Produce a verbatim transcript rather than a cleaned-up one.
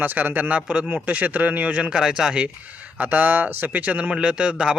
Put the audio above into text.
कारण त्यांना परत मोठं क्षेत्र नियोजन करायचं आहे. आता सफेद चंदन म्हटलं तर दहा.